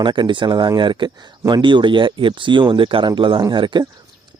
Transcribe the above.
கண்டிஷனில் தாங்க இருக்குது. வண்டியுடைய எஃப்சியும் வந்து கரண்ட்டில் தாங்க இருக்குது.